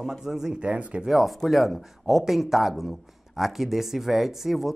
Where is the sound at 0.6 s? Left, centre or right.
Right.